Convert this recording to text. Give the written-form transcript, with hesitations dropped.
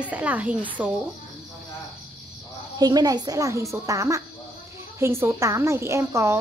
Sẽ là hình số, hình bên này sẽ là hình số 8 ạ. Hình số 8 này thì em có.